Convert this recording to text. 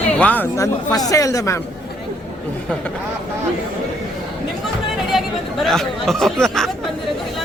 ವಾ, ನಾನು ಫಸ್ಟೇ ಹೇಳ್ದೆ ಮ್ಯಾಮ್. ನಿಮ್ಗೋಸ್ಕರ ರೆಡಿಯಾಗಿ ಬರೋದು. ಇವತ್ತು ಬಂದಿರೋದು ಇಲ್ಲ.